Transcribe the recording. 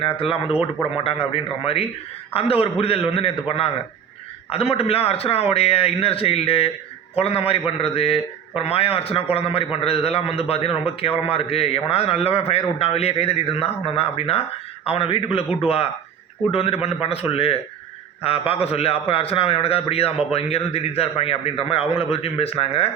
நேரத்துலலாம் வந்து ஓட்டு போட மாட்டாங்க அப்படின்ற மாதிரி அந்த ஒரு புரிதல் வந்து நேற்று பண்ணாங்க. அது மட்டும் இல்லாமல் அர்ச்சனாவுடைய இன்னர் சைல்டு குழந்த மாதிரி பண்ணுறது, அப்புறம் மாயா அர்ச்சனா குழந்த மாதிரி பண்ணுறது, இதெல்லாம் வந்து பார்த்தீங்கன்னா ரொம்ப கேவலமாக இருக்குது. எவனாவது நல்லவன் ஃபயர் விட்டான், வெளியே கை தட்டிட்டு இருந்தான் அவனை தான் அப்படின்னா அவனை வீட்டுக்குள்ளே கூட்டு வா, கூட்டு வந்துட்டு பண்ண சொல்லு, பார்க்க சொல்லு, அப்புறம் அர்ச்சனாவை எவனுக்காவது பிடிக்க தான் பார்ப்போம், இங்கேருந்து திட்டிட்டு தான் இருப்பாங்க அப்படின்ற மாதிரி அவங்கள பற்றியும் பேசினாங்க.